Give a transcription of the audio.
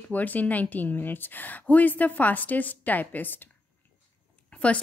Words in 19 minutes. Who is the fastest typist? First.